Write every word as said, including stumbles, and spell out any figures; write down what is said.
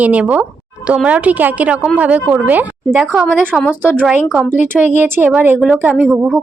নেব। তোমরাও ঠিক একই রকমভাবে করবে। দেখো, আমাদের সমস্ত ড্রয়িং কমপ্লিট হয়ে গিয়েছে। এবার এগুলোকে আমি হুবহু।